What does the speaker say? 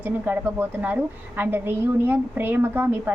గడపబోతున్నారు. And reunion, ప్రేమగా మీ.